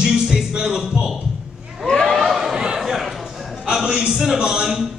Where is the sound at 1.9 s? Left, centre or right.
Centre.